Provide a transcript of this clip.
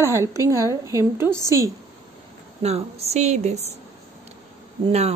Helping him to see. Now see this. Now.